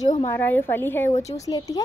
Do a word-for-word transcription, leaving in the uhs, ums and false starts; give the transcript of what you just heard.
जो हमारा ये फली है वो चूस लेती है।